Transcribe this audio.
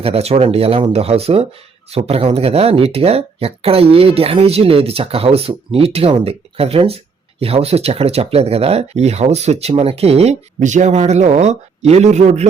కదా. చూడండి ఎలా ఉందో హౌస్, సూపర్గా ఉంది కదా, నీట్గా, ఎక్కడ ఏ డ్యామేజ్ లేదు, చక్క హౌస్ నీట్గా ఉంది కదా ఫ్రెండ్స్. ఈ హౌస్ వచ్చి ఎక్కడో చెప్పలేదు కదా. ఈ హౌస్ వచ్చి మనకి విజయవాడలో ఏలూరు రోడ్లో.